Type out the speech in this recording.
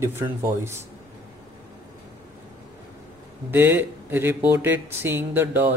Different voice. They reported seeing the doll.